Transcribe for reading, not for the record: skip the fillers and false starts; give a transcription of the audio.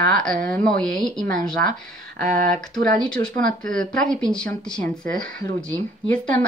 Mojej i męża, która liczy już ponad prawie 50 tysięcy ludzi. Jestem